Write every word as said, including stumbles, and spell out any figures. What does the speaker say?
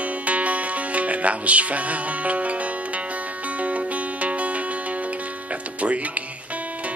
And I was found at the breaking.